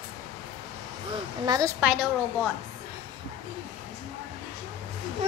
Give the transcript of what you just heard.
Another spider robot.